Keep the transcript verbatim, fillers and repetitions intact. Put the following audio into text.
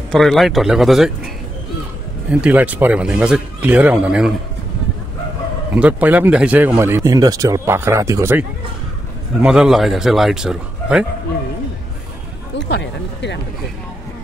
तर यो लाइटहरूले गर्दा चाहिँ एन्टी लाइट्स पऱ्यो भनेदेखिलाई चाहिँ क्लियरै आउँदैन हेर्नु नि। हुन त पहिला पनि देखाइसकेको मैले इन्डस्ट्रियल पार्क रातिको चाहिँ मजाले लगाइदिएको छ लाइट्सहरू है। ऊ हेर न कति राम्रो।